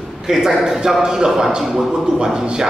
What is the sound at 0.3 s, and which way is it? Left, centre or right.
A man's voice, centre.